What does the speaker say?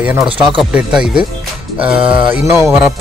என்னோடய stock update தான் இது. இன்னும் வர.